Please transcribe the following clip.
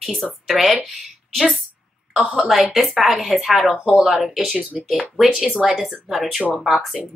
piece of thread. Just like this bag has had a whole lot of issues with it, which is why this is not a true unboxing.